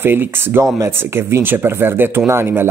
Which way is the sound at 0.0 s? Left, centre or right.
Right.